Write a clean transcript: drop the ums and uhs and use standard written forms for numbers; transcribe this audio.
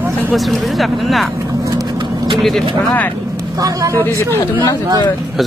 जों बोसोरनिफ्रायसो जाखादों ना, जों रेडि थाखानाय, जों रेडि थादोंमोन ना जोंबो।